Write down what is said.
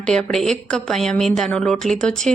માટે આપણે 1 કપ અહીંયા મેંદાનો લોટ લીધો છે.